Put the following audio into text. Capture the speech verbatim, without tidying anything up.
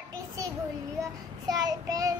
सी गुड़िया, साल पहन।